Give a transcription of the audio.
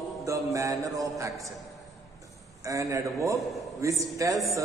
The manner of action. An adverb which tells.